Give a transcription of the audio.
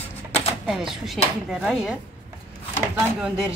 Evet, şu şekilde rayı buradan göndereceğim.